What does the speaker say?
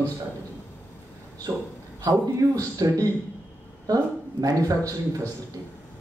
Strategy. So, how do you study a manufacturing facility?